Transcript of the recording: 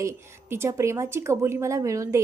तिच्या प्रेमाची कबुली मला मिळून दे.